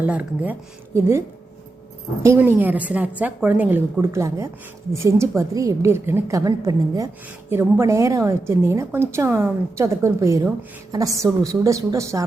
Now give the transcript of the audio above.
நல்லா இருக்குங்க. இது ஈவினிங் நேர ஸ்நாக்ஸாக குழந்தைங்களுக்கு கொடுக்கலாங்க. இது செஞ்சு பார்த்துட்டு எப்படி இருக்குன்னு கமெண்ட் பண்ணுங்கள். இது ரொம்ப நேரம் வச்சுருந்தீங்கன்னா கொஞ்சம் சொதக்குன்னு போயிடும். ஆனால் சுட சுட.